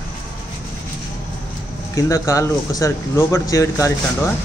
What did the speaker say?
కింద కాళ్ళు ఒకసారి లోపలికి చేయటి కాలు ఇట్లా అంటావా?